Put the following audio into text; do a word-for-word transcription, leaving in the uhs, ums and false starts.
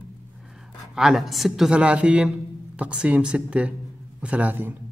على ستة وثلاثين تقسيم ستة وثلاثين.